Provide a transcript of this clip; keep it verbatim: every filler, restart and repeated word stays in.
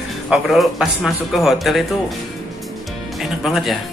Overall pas masuk ke hotel itu enak banget ya.